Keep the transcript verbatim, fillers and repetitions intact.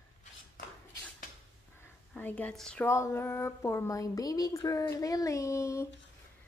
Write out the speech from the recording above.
I got stroller for my baby girl Lily.